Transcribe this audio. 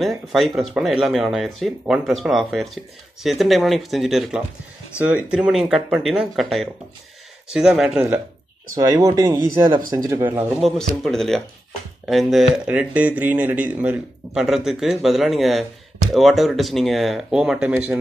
5 press பண்ணால் எல்லாமே on ஆயிடுச்சு, 1 ப்ரெஸ் பண்ணால் ஆஃப் ஆயிடுச்சு. ஸோ எத்தனை டைம்லாம் நீங்கள் செஞ்சுட்டே இருக்கலாம். ஸோ திரும்ப நீங்கள் கட் பண்ணிட்டீங்கன்னா கட் ஆயிரும். ஸோ இதான் மேட்ரு இதில். ஸோ ஐஓடி நீங்கள் ஈஸியாக இதில் செஞ்சுட்டு போயிடலாம். ரொம்ப ரொம்ப சிம்பிள் இது இல்லையா? இந்த red green ready இது மாதிரி பண்ணுறதுக்கு பதிலாக நீங்கள் what ever it is நீங்கள் ஹோம் ஆட்டோமேஷன்.